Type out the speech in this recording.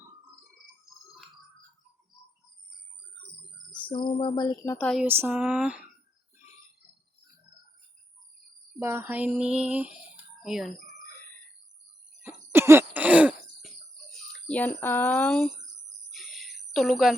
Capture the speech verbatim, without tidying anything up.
So, babalik na tayo sa bahay ni... Ayun. Yan ang tulugan.